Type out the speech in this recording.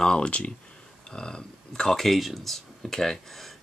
Caucasians, okay?